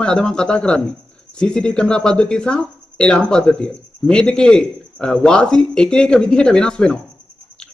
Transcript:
අද මම කතා කරන්නේ. CCTV camera පද්ධතිය සහ එලාම් පද්ධතිය. මේ දෙකේ වාසි එක එක විදිහට වෙනස් වෙනවා.